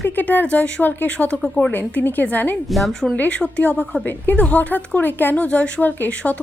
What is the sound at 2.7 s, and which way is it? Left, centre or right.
Speech, centre.